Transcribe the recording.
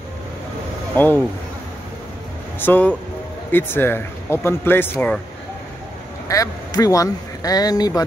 Oh, so it's a open place for everyone, anybody.